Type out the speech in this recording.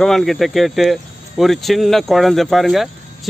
பகவான்கிட்ட கேட்டு ஒரு சின்ன குழந்தை பாருங்க.